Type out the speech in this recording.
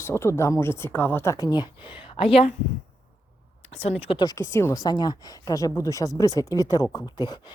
Отут, да, може, цікаво, а так ні. А я, сонечко трошки сіло, Саня каже, буду зараз бризкати, і вітерок утих.